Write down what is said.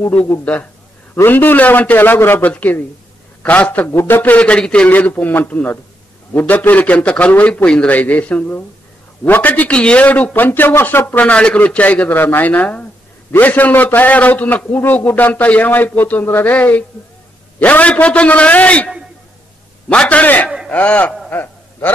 కూడు గుడ్డ రెండూ లేవంటే ఎలాగురా బ్రతికేది? కాస్త గుడ్డ పేరు కడిగితే లేదు పొమ్మంటున్నాడు. గుడ్డ పేరుకి ఎంత కరువైపోయిందిరా ఈ దేశంలో. 1కి 7 పంచవర్ష ప్రణాళికలు వచ్చాయి కదరా నాయన. దేశంలో తయారవుతున్న కూడు గుడ్డ అంతా ఏమైపోతుందిరా రే, ఏమైపోతుందిరా రే? మాట్లాడే.